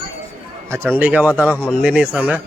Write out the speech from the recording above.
આ ચંડિકા માતાના મંદિરની સામે.